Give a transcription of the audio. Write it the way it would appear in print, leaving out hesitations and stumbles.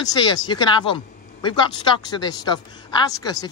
See us, you can have them. We've got stocks of this stuff. Ask us if